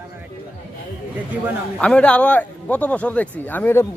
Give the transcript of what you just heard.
আমি এটা আরো গত বছর দেখছি, আমি এটা।